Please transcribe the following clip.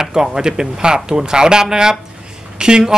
กล่องก็จะเป็นภาพโทนขาวดำนะครับ King.